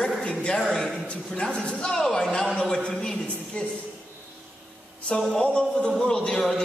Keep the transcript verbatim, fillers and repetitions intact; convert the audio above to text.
Correcting Gary into pronouncing, he says, oh, I now know what you mean, it's the kiss. So all over the world there are